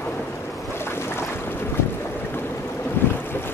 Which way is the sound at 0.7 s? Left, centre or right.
Left.